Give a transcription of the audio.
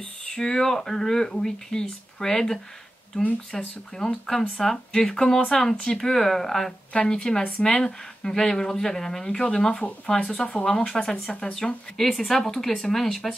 Sur le weekly spread. Donc ça se présente comme ça. J'ai commencé un petit peu à planifier ma semaine. Donc là aujourd'hui j'avais la manicure, demain faut, enfin ce soir faut vraiment que je fasse la dissertation. Et c'est ça pour toutes les semaines. Et je sais pas si